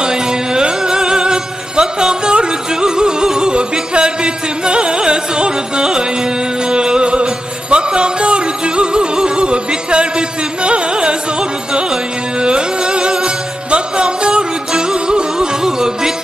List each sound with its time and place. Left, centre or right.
0.0 s music: centre